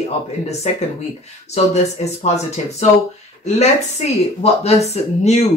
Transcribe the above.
Up in the second week. So this is positive. So let's see what this new